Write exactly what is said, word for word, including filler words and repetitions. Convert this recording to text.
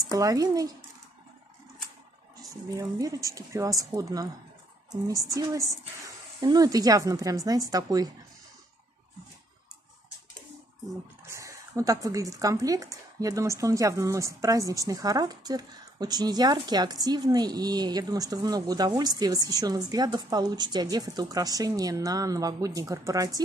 С половиной. Сейчас уберем бирочки. Превосходно уместилась. Ну, это явно прям, знаете, такой... Вот. Вот так выглядит комплект. Я думаю, что он явно носит праздничный характер. Очень яркий, активный. И я думаю, что вы много удовольствия и восхищенных взглядов получите, одев это украшение на новогодний корпоратив.